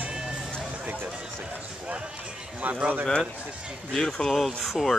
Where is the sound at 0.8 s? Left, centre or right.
Right.